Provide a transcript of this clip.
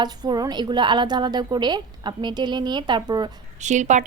ফোড়ন এগুলো আলাদা আলাদা করে আপনি টেলে নিয়ে তারপর শিলপাটা।